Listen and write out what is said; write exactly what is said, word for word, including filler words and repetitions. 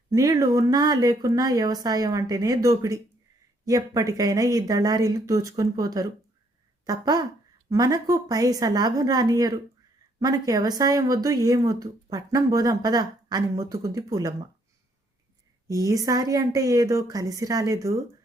నీళ్లు ఉన్నా లేకున్నా వ్యవసాయం అంటేనే దోపిడీ. ఎప్పటికైనా ఈ దళారీలు దోచుకొని పోతారు తప్ప మనకు పైసా లాభం రానియరు. మనకు వ్యవసాయం వద్దు, ఏమొద్దు, పట్నం పోదాం పదా అని మొత్తుకుంది పూలమ్మ. ఈసారి అంటే ఏదో కలిసి రాలేదు.